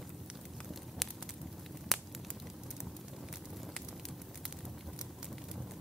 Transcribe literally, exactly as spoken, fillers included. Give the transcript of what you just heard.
(no speech)